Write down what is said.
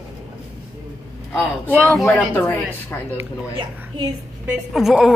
Oh, so he went up the ranks, kind of, in a way. Yeah, he's basically.